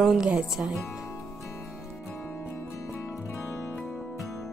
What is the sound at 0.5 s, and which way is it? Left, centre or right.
Speech, centre.